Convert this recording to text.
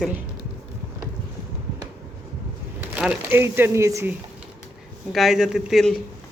আর এইটা নিয়েছি গায়ে যাতে তেল।